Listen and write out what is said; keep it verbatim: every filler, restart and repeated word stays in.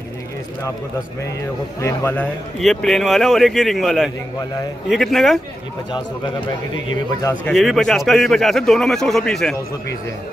देखिए इसमें आपको दस में ये देखो प्लेन वाला है, ये प्लेन वाला है और एक ये रिंग वाला है। रिंग वाला है। ये कितने का? ये पचास रुपए का पैकेट है, ये भी पचास का, ये भी पचास का, ये भी पचास है, दोनों में सौ सौ पीस है। सौ सौ पीस है।